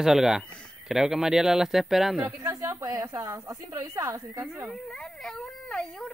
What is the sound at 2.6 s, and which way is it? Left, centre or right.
A woman's voice, right.